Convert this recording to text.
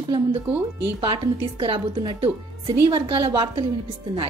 ముందుకు ఈ పాటను తీసుకురాబోతున్నట్టు సినీ వర్గాల వార్తలు వినిపిస్తున్నాయి.